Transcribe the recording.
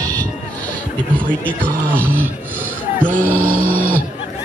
Nimefaidika.